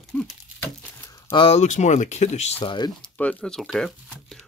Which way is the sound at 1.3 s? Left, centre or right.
Left.